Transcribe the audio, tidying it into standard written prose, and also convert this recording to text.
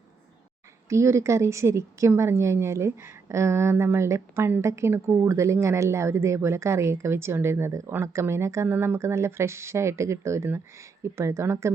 ഈ ഒരു കറി ശരിക്കും പറഞ്ഞു കഴിഞ്ഞാൽ നമ്മളുടെ പണ്ടൊക്കെയാണ് കൂടുതൽ ഇങ്ങനെ എല്ലാവരും ഇതേപോലെ കറിയൊക്കെ വെച്ചുകൊണ്ടിരുന്നത്. ഉണക്കമീനൊക്കെ അന്ന് നമുക്ക് നല്ല ഫ്രഷായിട്ട് കിട്ടുമായിരുന്നു. ഇപ്പോഴത്തെ ഉണക്ക.